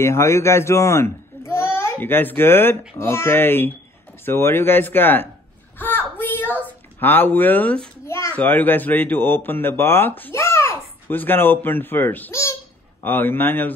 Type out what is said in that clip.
How you guys doing? Good. You guys good? Yeah. Okay. So what do you guys got? Hot Wheels. Hot Wheels? Yeah. So are you guys ready to open the box? Yes. Who's gonna open first? Me. Oh, Emmanuel's.